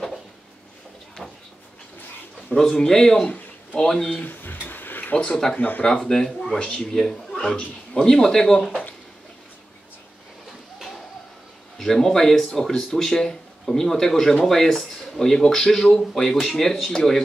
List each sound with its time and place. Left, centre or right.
2.5 s speech: centre
4.2 s a sound: left
5.1 s a man's voice: left
5.6 s speech: left
6.0 s speech: centre
7.5 s a man's voice: left
8.1 s speech: centre
11.8 s speech: centre